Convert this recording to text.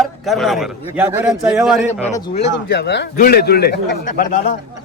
करणार आहे. या गोऱ्यांचा व्यवहार आहे. जुळले तुमचे आता. जुळले जुळले. बरं दादा.